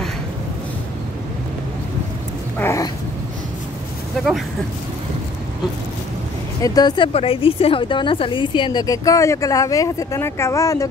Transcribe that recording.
Entonces por ahí dicen, ahorita van a salir diciendo que coño, que las abejas se están acabando.